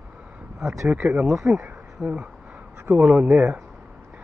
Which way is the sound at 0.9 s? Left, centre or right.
Centre.